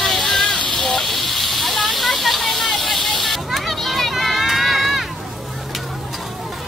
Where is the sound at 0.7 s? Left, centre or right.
Centre.